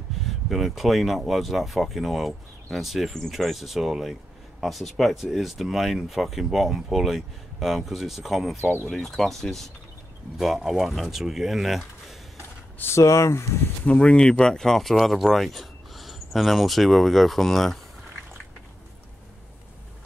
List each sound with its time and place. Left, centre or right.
0.5 s speech: centre
12.9 s speech: left
13.8 s speech: centre